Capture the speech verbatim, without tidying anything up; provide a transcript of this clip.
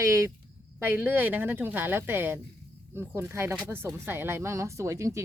ไปเรื่อยนะคะท่านผู้ชมค่ะแล้วแต่ คนไทยเราก็ผสมใส่อะไรบ้างเนาะสวยจริงๆ